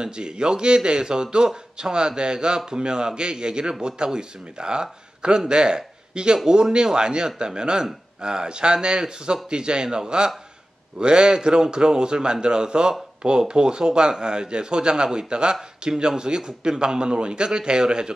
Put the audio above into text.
여기에 대해서도 청와대가 분명하게 얘기를 못하고 있습니다. 그런데 이게 only one이었다면은 샤넬 수석 디자이너가 왜 그런 옷을 만들어서 이제 소장하고 있다가 김정숙이 국빈 방문으로 오니까 그걸 대여를 해줬.